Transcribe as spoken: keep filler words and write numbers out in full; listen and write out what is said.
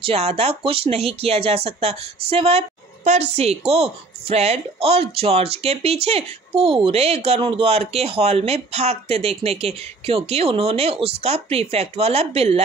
ज़्यादा कुछ नहीं किया जा सकता सिवाय पर्सी को फ्रेड और जॉर्ज के पीछे पूरे गरुड़ द्वार के हॉल में भागते देखने के, क्योंकि उन्होंने उसका प्रीफेक्ट वाला बिल्ला।